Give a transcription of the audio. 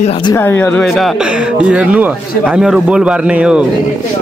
राजु हामीहरू होइन, हेर्नु हामीहरू बोल बार्ने हो।